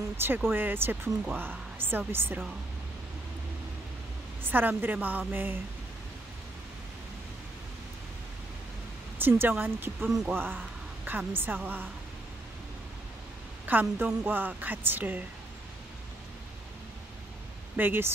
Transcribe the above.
최고의 제품과 서비스로 사람들의 마음에 진정한 기쁨과 감사와 감동과 가치를 매길 수